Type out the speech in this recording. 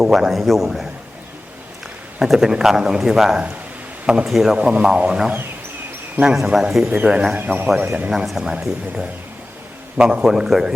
ทุกวันนี้ยุ่งเลย มันจะเป็นกรรมตรงที่ว่า บางทีเราก็เมาเนาะ นั่งสมาธิไปด้วยนะหลวงพ่อเทียนนั่งสมาธิไปด้วย บางคนเกิด